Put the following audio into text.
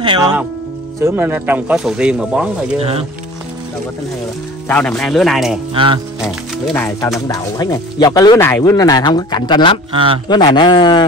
Heo không? Sớm nó trong có sầu riêng mà bón thôi chứ đâu có tính heo đâu. Sau này mình ăn lứa này nè. Nè, lứa này sau này cũng đậu hết nè. Do cái lứa này với lứa này không có cạnh tranh lắm. Lứa này nó.